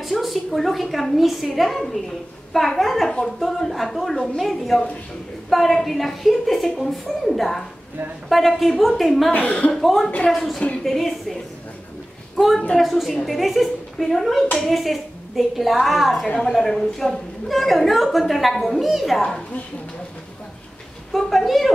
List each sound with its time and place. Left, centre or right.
0.0 s a woman's voice: centre
9.3 s speech: left
9.7 s a woman's voice: centre
12.7 s a woman's voice: centre
21.1 s a woman's voice: centre